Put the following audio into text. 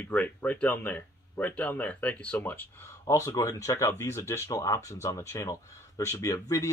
Great. Right down there. Right down there. Thank you so much. Also, go ahead and check out these additional options on the channel. There should be a video.